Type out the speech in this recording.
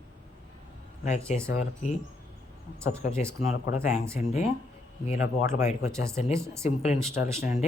Like చేసే వాళ్ళకి, subscribe చేసుకున్న వాళ్ళకి కూడా thanks అండి. ఇలా బాటిల్ బయటకు వచ్చేస్తుంది. సింపుల్ ఇన్స్టాలేషన్ అండి.